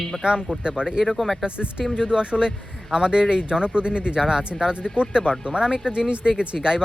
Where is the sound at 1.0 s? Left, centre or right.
Centre.